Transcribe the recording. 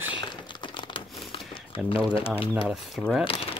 And know that I'm not a threat.